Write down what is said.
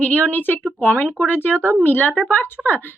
Video নিচে একটু comment করে যেও তো, মিলাতে পারছো না?